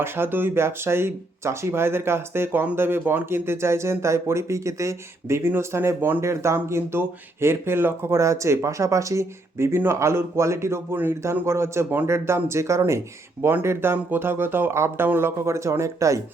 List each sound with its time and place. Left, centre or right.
0.0 s speech: right